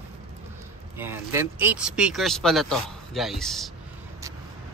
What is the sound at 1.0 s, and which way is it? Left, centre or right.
Speech, centre.